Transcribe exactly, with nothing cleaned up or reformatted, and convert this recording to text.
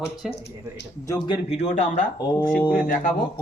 হচ্ছে। যজ্ঞের ভিডিওটা আমরা খুব শীঘ্রই দেখাবো।